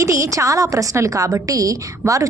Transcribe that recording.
ఇది చాలా ప్రశ్నలు కాబట్టి వారు.